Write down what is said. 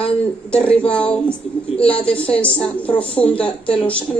Han derribado la defensa profunda de los.